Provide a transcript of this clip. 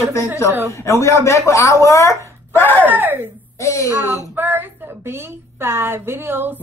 Potential. And we are back with our first B5 video.